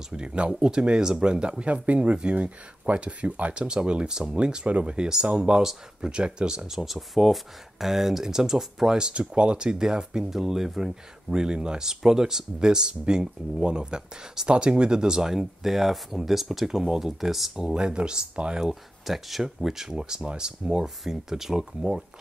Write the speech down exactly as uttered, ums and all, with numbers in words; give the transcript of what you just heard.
With you. Now, Ultimair is a brand that we have been reviewing quite a few items. I will leave some links right over here, soundbars, projectors, and so on and so forth. And in terms of price to quality, they have been delivering really nice products, this being one of them. Starting with the design, they have on this particular model this leather style texture, which looks nice, more vintage look, more